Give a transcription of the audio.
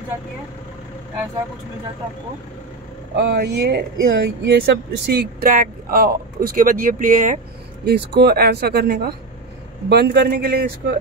जाती है, ऐसा कुछ मिल जाता है आपको। ये सब सीट ट्रैक, उसके बाद ये प्ले है, इसको ऐसा करने का, बंद करने के लिए इसको।